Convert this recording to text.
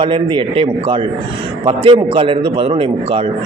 8:45, 10:45 11:45.